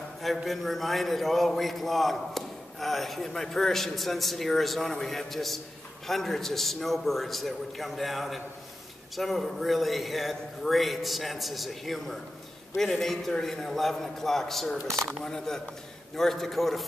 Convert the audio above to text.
I've been reminded all week long. In my parish in Sun City, Arizona, we had just hundreds of snowbirds that would come down, and some of them really had great senses of humor. We had an 8:30 and 11 o'clock service in one of the North Dakota